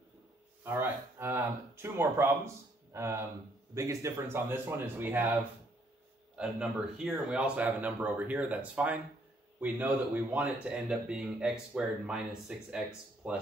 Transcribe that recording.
All right, two more problems. The biggest difference on this one is we have a number here and we also have a number over here. That's fine. We know that we want it to end up being x squared minus 6x plus